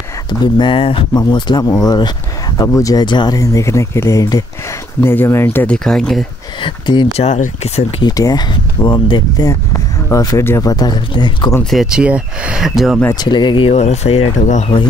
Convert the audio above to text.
तो फिर मैं, मामू असलम और अबू जो है जा रहे हैं देखने के लिए ईंटें। जो मैं ईंटें दिखाएंगे, 3-4 किस्म की ईंटें हैं, वो हम देखते हैं और फिर जो पता करते हैं कौन सी अच्छी है, जो हमें अच्छी लगेगी और सही रेट होगा वही।